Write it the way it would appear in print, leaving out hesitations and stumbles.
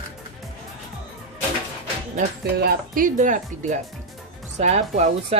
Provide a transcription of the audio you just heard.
N ap fè rapid, rapid, rapid. Sa, pwawo sa.